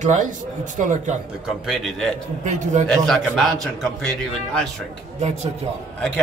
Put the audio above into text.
Glazed, it's still okay. But compared to that, Compared to that, that's like a mountain compared to an ice rink. That's it, yeah. Okay.